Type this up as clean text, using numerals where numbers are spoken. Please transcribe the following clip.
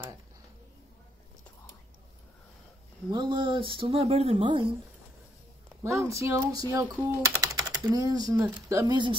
Well, it's still not better than mine. Mine's, you know, see how cool it is and the amazing.